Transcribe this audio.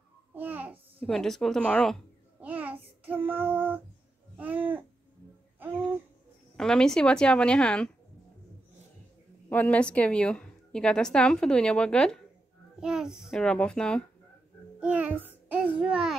Yes. You're going to school tomorrow? Yes, tomorrow and let me see what you have on your hand. What Miss give you? You got a stamp for doing your work good? Yes. You rub off now? Yes, it's right.